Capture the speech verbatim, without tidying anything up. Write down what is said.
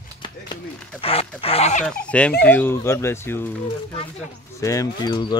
Same to you, God bless you. Same to you. God.